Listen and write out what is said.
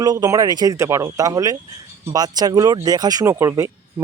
তোমরা রেখে দিতে পারো, তাহলে বাচ্চাগুলোর দেখাশুনো করবে।